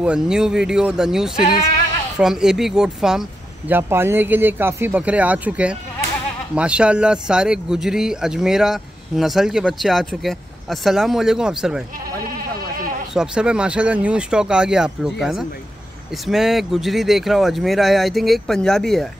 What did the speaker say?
New video, the new series from AB Goat Farm, जहाँ पालने के लिए काफ़ी बकरे आ चुके हैं। माशाअल्लाह सारे गुजरी अजमेरा नस्ल के बच्चे आ चुके हैं। अस्सलाम वालेकुम अफसर भाई। सो अफसर भाई माशाअल्लाह न्यू स्टॉक आ गया आप लोग का है ना। इसमें गुजरी देख रहा हूँ, अजमेरा है, I think एक पंजाबी है।